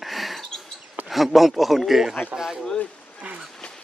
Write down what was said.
បងប្អូនគេ។